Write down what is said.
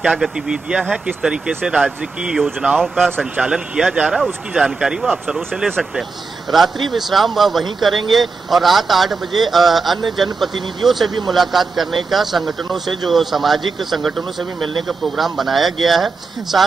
क्या गतिविधियां हैं, किस तरीके से राज्य की योजनाओं का संचालन किया जा रहा है, उसकी जानकारी वो अफसरों से ले सकते हैं। रात्रि विश्राम वह वहीं करेंगे और रात 8 बजे अन्य जनप्रतिनिधियों से भी मुलाकात करने का, संगठनों से, जो सामाजिक संगठनों से भी मिलने का प्रोग्राम बनाया गया है। साथ।